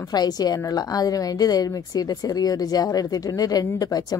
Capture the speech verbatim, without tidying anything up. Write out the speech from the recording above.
Fry ചെയ്യാനുള്ള. അതിനുവേണ്ടി മിക്സിയുടെ ചെറിയൊരു ജാർ എടുത്തിട്ടുണ്ട്. രണ്ട് പച്ച